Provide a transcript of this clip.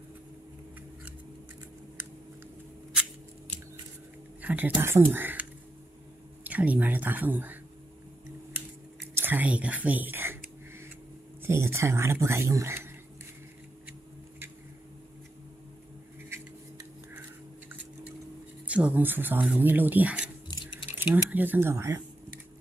看这大缝子，看里面这大缝子，拆一个废一个，这个拆完了不敢用了。做工粗糙，容易漏电。行了，就这么个玩意儿。